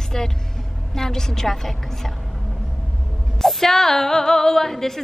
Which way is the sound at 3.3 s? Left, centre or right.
Centre.